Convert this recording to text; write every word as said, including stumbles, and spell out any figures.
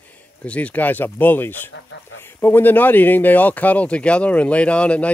'Cause these guys are bullies. But when they're not eating, they all cuddle together and lay down at night.